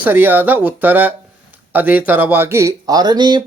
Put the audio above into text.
ಸರಿಯಾದ ಉತ್ತರ. ಅದೇ ಥರವಾಗಿ ಆರನೇ.